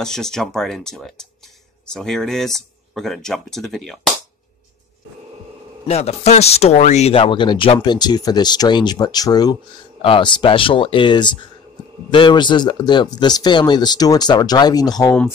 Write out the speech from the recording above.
Let's just jump right into it. So here it is. We're going to jump into the video. Now, the first story that we're going to jump into for this Strange But True special is there was this family, the Stewarts, that were driving home.